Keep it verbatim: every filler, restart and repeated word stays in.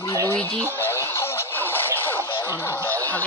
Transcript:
Luigi.